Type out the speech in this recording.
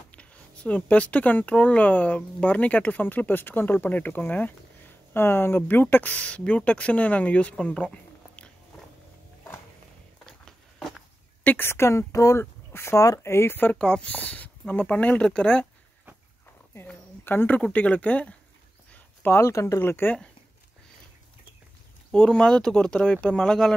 So pest control Bharani கேட்டில் ஃபார்ம்ஸில் best control பண்ணிகிட்ருக்கோங்க. அங்கே பியூடெக்ஸ்ன்னு நாங்கள் யூஸ் பண்ணுறோம். Ticks control for heifer calves. நம்ம பண்ணையில் இருக்கிற கன்று குட்டிகளுக்கு, பால் கன்றுகளுக்கு ஒரு மாதத்துக்கு ஒரு தடவை, இப்போ மழை கால